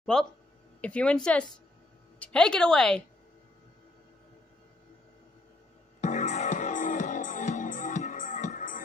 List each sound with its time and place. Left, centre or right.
0.0 s speech: centre
5.9 s music: left